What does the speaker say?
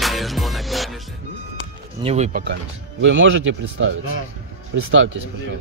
Не вы пока. Вы можете представиться? Да. Представьтесь, пожалуйста.